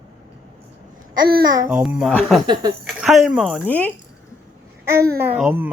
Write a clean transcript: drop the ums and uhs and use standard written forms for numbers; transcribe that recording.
엄마. 엄마. 할머니? 엄마. 엄마.